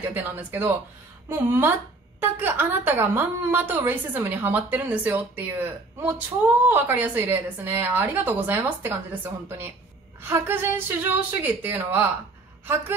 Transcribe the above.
予定なんですけど、もう全くあなたがまんまと racism にハマってるんですよっていう、もう超わかりやすい例ですね。ありがとうございますって感じですよ、本当に。白人至上主義っていうのは、白